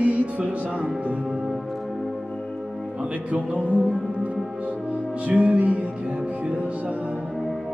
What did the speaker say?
Neet verzande, want ik kóm nao hoes, zoe wie ik heb gezag.